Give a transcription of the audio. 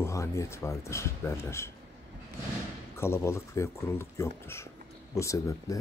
Ruhaniyet vardır derler. Kalabalık ve kuruluk yoktur. Bu sebeple.